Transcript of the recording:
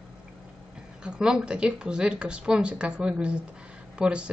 Как много таких пузыриков. Вспомните, как выглядит пористая.